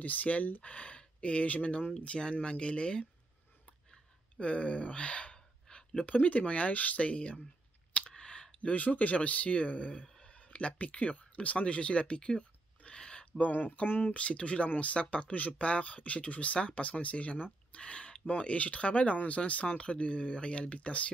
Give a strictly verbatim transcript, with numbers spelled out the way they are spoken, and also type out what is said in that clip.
Du ciel et je me nomme Diane Manguele. Euh, le premier témoignage, c'est le jour que j'ai reçu euh, la piqûre, le sang de Jésus, la piqûre. Bon, comme c'est toujours dans mon sac, partout où je pars, j'ai toujours ça parce qu'on ne sait jamais. Bon, et je travaille dans un centre de réhabilitation.